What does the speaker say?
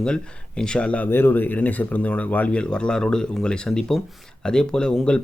இன்ஷா அல்லாஹ் வேறொரு இறைநேச பெருந்தகையோட வாழ்வியல் வரலாறோடு உங்களை சந்திப்போம். அதே போல் உங்கள்